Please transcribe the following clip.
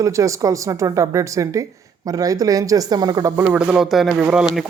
చేసుకోవాల్సినటువంటి అప్డేట్స్ ఏంటి, మరి రైతులు ఏం చేస్తే మనకు డబ్బులు విడుదలవుతాయనే వివరాలన్నీ.